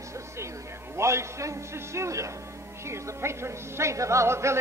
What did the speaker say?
Cecilia. Why Saint Cecilia? She is the patron saint of our village.